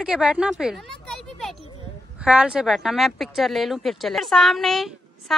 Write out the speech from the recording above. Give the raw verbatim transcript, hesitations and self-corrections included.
के बैठना फिर। कल भी बैठी थी। ख्याल से बैठना, मैं पिक्चर ले लूं फिर चले। सामने।